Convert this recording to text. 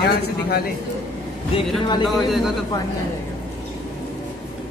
यहाँ से दिखा ले, देखने वाले हो जाएगा तो पानी आ जाएगा।